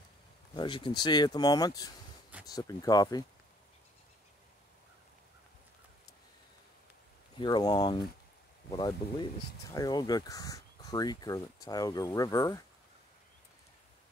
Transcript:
As you can see at the moment, I'm sipping coffee here along what I believe is Tioga Creek or the Tioga River.